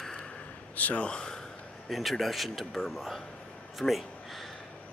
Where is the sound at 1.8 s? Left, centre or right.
Centre.